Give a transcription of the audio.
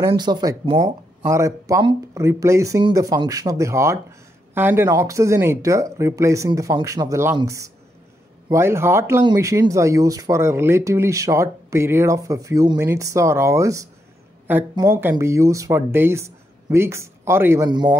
Components of ECMO are a pump replacing the function of the heart and an oxygenator replacing the function of the lungs. While heart-lung machines are used for a relatively short period of a few minutes or hours, ECMO can be used for days, weeks, or even more.